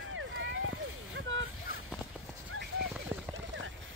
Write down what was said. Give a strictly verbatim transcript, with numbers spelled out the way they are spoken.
Come on.